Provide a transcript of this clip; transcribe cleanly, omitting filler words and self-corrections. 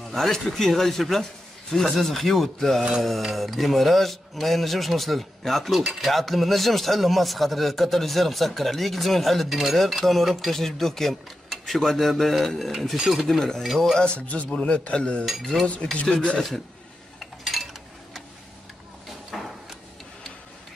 علاش تفك فيه غادي sur place؟ في زوز خيوط ال démarrage ما ينجمش نوصل لهم. يعطلوك. يعطل، ما نجمش تحلهم ماس خاطر ال catalyseur مسكر عليك، لازم نحل ال démarreur تو نوريك كيفاش نجبدوه كامل. باش يقعد نفسوه في ال démarreur. هو أسهل بزوز بولونات تحل بزوز وتجبد. أسهل.